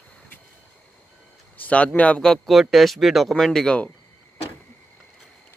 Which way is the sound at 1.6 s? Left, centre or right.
Centre.